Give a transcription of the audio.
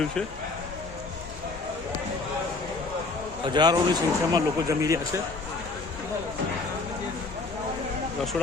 છે. હજારોની સંખ્યામાં લોકો જમી રહ્યા છે. રસોડા.